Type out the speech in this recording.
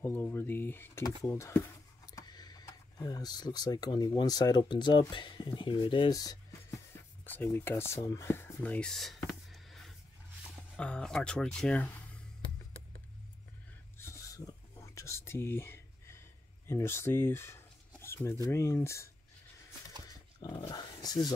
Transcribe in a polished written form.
All over the gatefold. This looks like only one side opens up, and here it is. Looks like we got some nice artwork here. So just the inner sleeve, Smithereens. This is